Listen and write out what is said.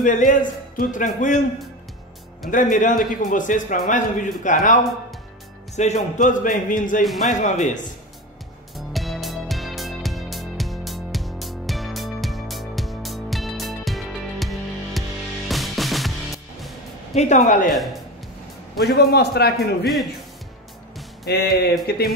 Beleza? Tudo tranquilo? André Miranda aqui com vocês para mais um vídeo do canal. Sejam todos bem-vindos aí mais uma vez. Então, galera, hoje eu vou mostrar aqui no vídeo, porque tem